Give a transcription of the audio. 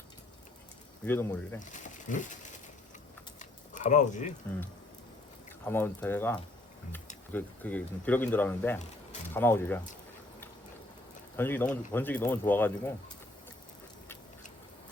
유해동물이래. 가마우지? 응. 가마우지 자기가 그게 기러기인 줄 알았는데 가마우지래. 번식이 너무 좋아가지고.